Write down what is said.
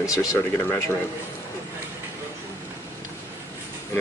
Or so to get a measurement. And